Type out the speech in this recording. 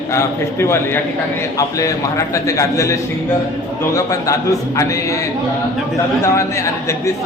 Festival या ठिकाणी आपले महाराष्ट्राचे गाजलेले सिंगर दोघं पण, दादूस आणि दादू दवाने आणि जगदीश.